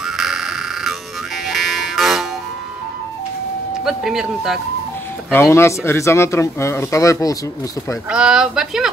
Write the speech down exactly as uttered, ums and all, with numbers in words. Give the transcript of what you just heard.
Вот примерно так. А у нас резонатором ротовая полость выступает. А, вообще.